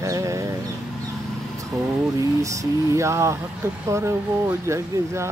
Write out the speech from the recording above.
है, थोड़ी सी आहट पर वो जग।